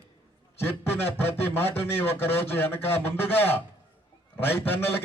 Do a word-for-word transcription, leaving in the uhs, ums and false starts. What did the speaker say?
చెప్పిన ప్రతి మాటని ఒకరోజు వెనక ముందుగా రైతన్నలకి.